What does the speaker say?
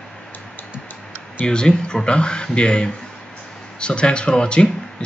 using ProtaBIM. So thanks for watching.